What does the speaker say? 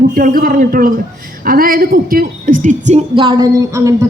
കുട്ടികൾക്ക് പറഞ്ഞിട്ടുള്ളത്. അതായത് cooking, stitching, gardening അങ്ങനത്തെ.